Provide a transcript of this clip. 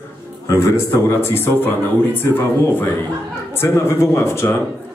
W restauracji Sofa na ulicy Wałowej. Cena wywoławcza.